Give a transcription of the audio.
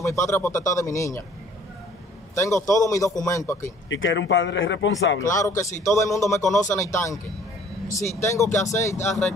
Mi patria potestad de mi niña. Tengo todo mi documento aquí. ¿Y que era un padre responsable? Claro que sí, todo el mundo me conoce en el tanque. Si tengo que hacer,